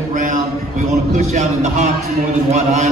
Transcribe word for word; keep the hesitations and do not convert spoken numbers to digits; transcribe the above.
Round. We want to push out in the hocks more than what I.